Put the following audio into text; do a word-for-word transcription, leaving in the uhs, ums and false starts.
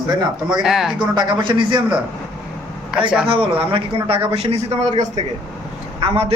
তাই না? তোমাকে হ্যাঁ। কি কোনো টাকা পয়সা নিছি আমরা? এই আচ্ছা। কথা বলো, আমরা কি কোনো টাকা পয়সা নিছি তোমাদের কাছ থেকে? আমাদের।